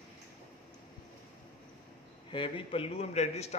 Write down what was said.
Heavy pallu embroidery.